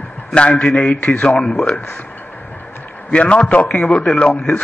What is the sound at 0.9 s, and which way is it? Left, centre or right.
Speech, left.